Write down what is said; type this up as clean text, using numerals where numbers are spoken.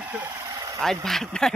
आज भात नहीं।